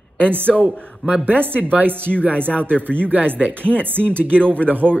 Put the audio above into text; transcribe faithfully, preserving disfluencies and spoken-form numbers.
And so my best advice to you guys out there, for you guys that can't seem to get over the